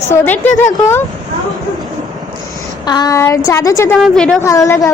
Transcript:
So দেখতে থাকো। আর যাদের যাদের আমার ভিডিও ভালো লাগে।